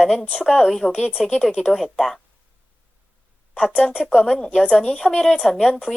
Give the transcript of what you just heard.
추가 의혹이 제기되기도 했다. 박 전 특검은 여전히 혐의를 전면